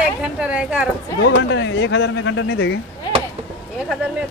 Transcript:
1 घंटा रहेगा आराम से। 2 घंटे नहीं, 1000 में 1 घंटा नहीं देंगे। 1000 में।